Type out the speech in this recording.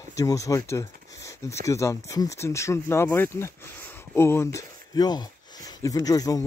Die muss heute insgesamt 15 Stunden arbeiten. Und ja, ich wünsche euch noch einen